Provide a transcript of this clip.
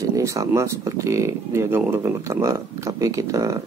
Ini sama seperti diagram urutan pertama, tapi kita